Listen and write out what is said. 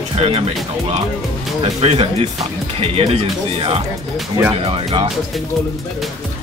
腸嘅味道啦，係非常之神奇嘅呢件事啊！咁跟住咧，我而家。